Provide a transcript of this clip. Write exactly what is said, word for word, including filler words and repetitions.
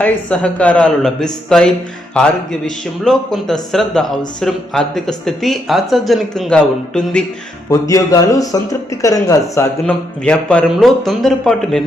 సహకారాలు లభిస్తాయి. ఆరోగ్య విషయంలో కొంత శ్రద్ధ అవసరం. ఆర్థిక స్థితి ఆశాజనకంగా ఉంటుంది. ఉద్యోగాలు సంతృప్తికరంగా సాగును. వ్యాపారంలో తొందరపాటు నిర్ణయాలు.